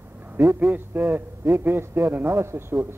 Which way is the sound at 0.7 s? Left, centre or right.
Right.